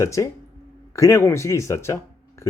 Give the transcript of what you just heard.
있었지? 근의 공식이 있었죠.